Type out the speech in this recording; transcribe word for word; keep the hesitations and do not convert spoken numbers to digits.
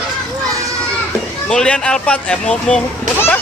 Mulian Alpat, eh mu, mu, mu apa?